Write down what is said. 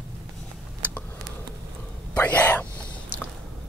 But yeah.